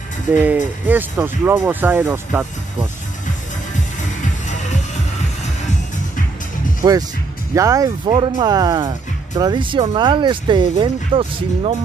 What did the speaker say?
De estos globos aerostáticos. Pues ya en forma tradicional este evento, si no